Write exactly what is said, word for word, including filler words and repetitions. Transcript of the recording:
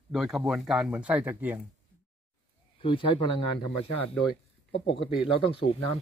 โดยขบวนการเหมือนไส้ตะเกียง คือใช้พลังงานธรรมชาติโดยเพราะปกติเราต้องสูบน้ำ